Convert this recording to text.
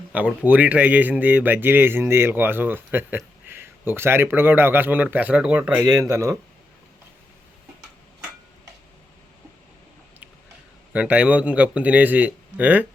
అప్పుడు పూరి ట్రై చేసింది, బజ్జీలు వేసింది వీళ్ళ కోసం. ఒకసారి ఇప్పుడు కూడా అవకాశం ఉన్నప్పుడు పెసరట్టు కూడా ట్రై చేయండి తను. నా టైం అవుతుంది కప్పుని తినేసి.